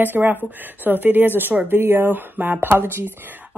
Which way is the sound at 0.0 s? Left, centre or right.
Right.